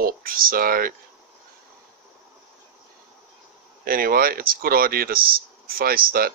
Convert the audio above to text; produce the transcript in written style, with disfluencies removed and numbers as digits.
So anyway, it's a good idea to face that.